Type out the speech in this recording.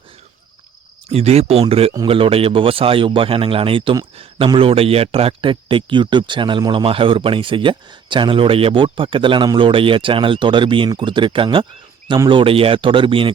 இதே போன்று உங்களுடைய விவசாய உபகரணங்கள் அனைத்தும் நம்மளுடைய tractor tech YouTube channel மூலமாக விற்பனை செய்ய சேனலுடைய போர்ட் பக்கத்தில் நம்மளுடைய சேனல் தொடர்பு எண் கொடுத்துருக்காங்க. நம்மளுடைய தொடர்பு எண்ணுக்கு.